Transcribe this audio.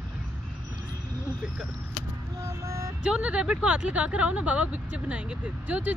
जो ना रैबिट को हाथ लगा कर आओ ना बाबा, पिक्चर बनाएंगे फिर। जो जो।